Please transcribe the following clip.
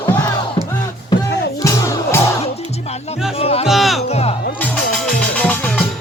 뛰지 말라고요.